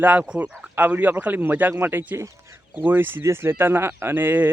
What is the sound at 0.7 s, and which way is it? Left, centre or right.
Speech, right.